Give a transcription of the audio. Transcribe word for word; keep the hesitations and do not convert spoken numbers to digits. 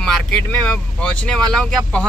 Market में मैं पहुंचने वाला हूँ क्या पहुंच।